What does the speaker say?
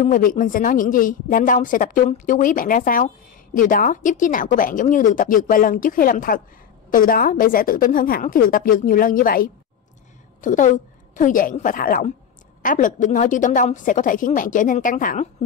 Về việc mình sẽ nói những gì, đám đông sẽ tập trung chú ý bạn ra sao. Điều đó giúp trí não của bạn giống như được tập dượt vài lần trước khi làm thật. Từ đó bạn sẽ tự tin hơn hẳn khi được tập dượt nhiều lần như vậy. Thứ tư, thư giãn và thả lỏng. Áp lực đứng nói trước đám đông sẽ có thể khiến bạn trở nên căng thẳng.